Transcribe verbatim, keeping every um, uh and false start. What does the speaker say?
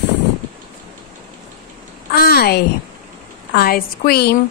I, ice cream.